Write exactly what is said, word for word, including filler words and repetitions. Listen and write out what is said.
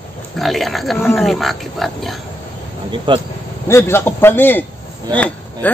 Kalian akan menerima akibatnya. Akibat. Nih bisa kebal nih. Nih.